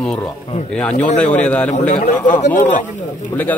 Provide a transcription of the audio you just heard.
100 രൂപ. ഇനി 500 രൂപ ജോലി ചെയ്താലും പുള്ളിക്ക് 100 രൂപ. പുള്ളിക്ക്.